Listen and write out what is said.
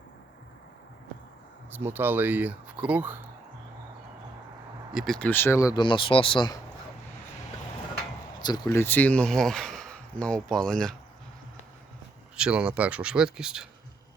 Змотали її в круг і підключили до насоса циркуляційного на опалення. Включили на першу швидкість.